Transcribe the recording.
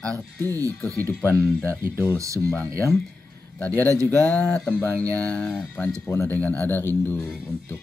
Arti kehidupan dari Doel Sumbang ya. Tadi ada juga tembangnya Panci Pono dengan Ada Rindu untuk.